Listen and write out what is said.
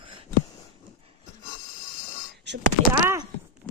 Щоб. А!